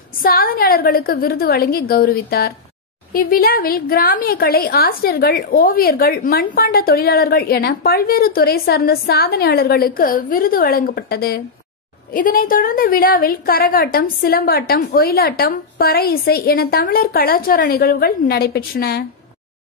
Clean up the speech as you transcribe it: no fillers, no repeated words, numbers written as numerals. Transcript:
சாதனையாளர்களுக்கு விருது வழங்கி கௌரவித்தார். இவ்விழாவில் கிராமிய கலை ஆசிரியர்கள், ஓவியர்கள், மண்பாண்ட தொழிலாளர்கள் என பல்வேறு துறை சார்ந்த சாதனையாளர்களுக்கு விருது வழங்கப்பட்டது. இதனைத் தொடர்ந்து விழாவில் கரகாட்டம், சிலம்பாட்டம், ஒயிலாட்டம், பறை இசை என தமிழர் கலாச்சார நிகழ்வுகள் நடைபெற்றன.